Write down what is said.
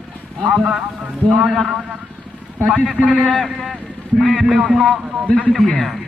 अब 2025 के लिए फ्री एंट्री उनको मिल चुकी है।